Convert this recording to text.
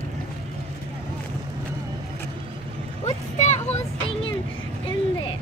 What's that whole thing in there?